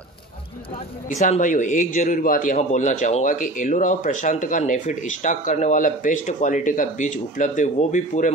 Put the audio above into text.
किसान भाइयों, एक जरूरी बात यहाँ बोलना चाहूँगा कि एलोरा और प्रशांत का नेफिड स्टॉक करने वाला बेस्ट क्वालिटी का बीज उपलब्ध है, वो भी पूरे